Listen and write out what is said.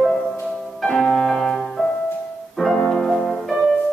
(no speech)